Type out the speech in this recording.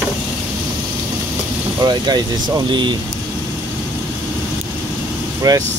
Alright guys, it's only fresh.